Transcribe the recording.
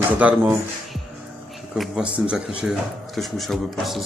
Za darmo, tylko w własnym zakresie ktoś musiałby po prostu.